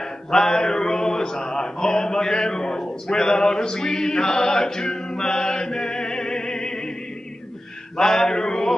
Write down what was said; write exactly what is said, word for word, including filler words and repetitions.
Light a rose, I'm home again, Rose, without a sweetheart to my name. Light a rose.